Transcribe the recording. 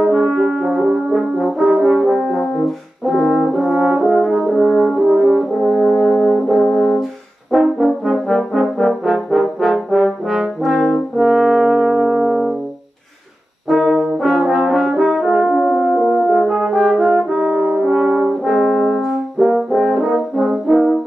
(no speech)